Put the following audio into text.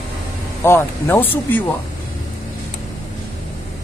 Ó, não subiu, ó.